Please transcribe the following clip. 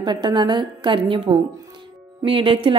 പെട്ടെന്നാണ് കരിഞ്ഞു പോവും. മീഡിയത്തിൽ.